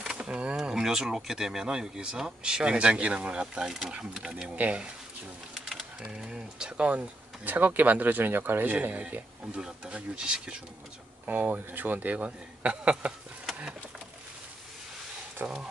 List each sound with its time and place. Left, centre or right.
0.0 s a sound: centre
0.6 s speech: centre
5.5 s a sound: centre
6.0 s speech: centre
6.9 s speech: right
8.7 s speech: right
9.6 s speech: centre
11.2 s speech: right
15.4 s speech: right